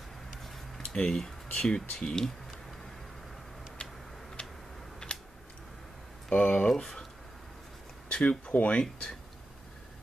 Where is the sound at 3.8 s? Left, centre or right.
Left.